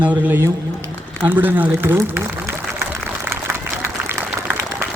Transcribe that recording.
அவர்களையும் அன்புடன் அழைக்கிறோம்.